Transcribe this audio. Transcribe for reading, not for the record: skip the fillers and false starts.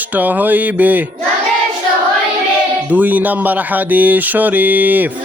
হইবে। 2 নাম্বার হাদিস শরীফ।